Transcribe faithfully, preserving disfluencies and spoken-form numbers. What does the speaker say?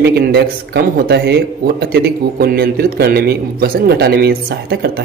Index कम होता है और अत्यधिक भूख को नियंत्रित करने में, वजन घटाने में सहायता करता है।